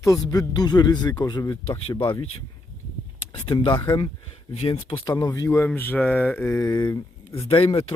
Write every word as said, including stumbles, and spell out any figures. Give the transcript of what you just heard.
To zbyt duże ryzyko, żeby tak się bawić z tym dachem, więc postanowiłem, że yy, zdejmę.